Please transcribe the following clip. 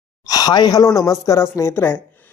Hi, hello, ನಮಸ್ಕಾರ ಸ್ನೇಹಿತರೆ.